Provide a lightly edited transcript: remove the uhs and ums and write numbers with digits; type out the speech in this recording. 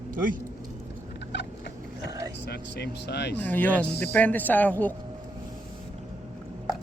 Uy! Exact same size. Yes. Ayun, depende sa hook.